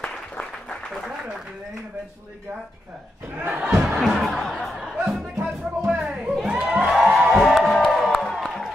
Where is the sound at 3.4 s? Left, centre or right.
Right.